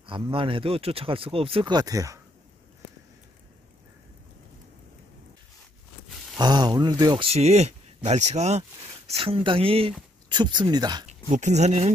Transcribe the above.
암만 해도 쫓아갈 수가 없을 것 같아요. 아, 오늘도 역시 날씨가 상당히 춥습니다. 높은 산에는.